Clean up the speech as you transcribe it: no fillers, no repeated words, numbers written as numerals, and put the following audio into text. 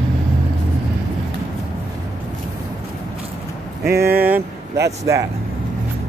And that's that.